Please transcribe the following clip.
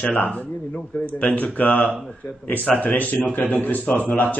Pentru că extraterestrii nu cred în Hristos, nu-L acceptă.